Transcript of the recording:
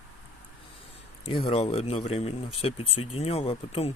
І грали одновременно. Все підсоединяв, а потім.